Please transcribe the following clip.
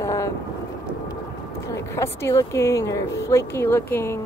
Kind of crusty looking or flaky looking.